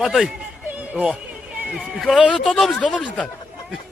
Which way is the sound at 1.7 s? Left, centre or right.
Centre.